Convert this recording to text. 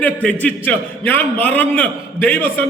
ത്യജിച്ച്, ഞാൻ മറന്ന് ദൈവസ.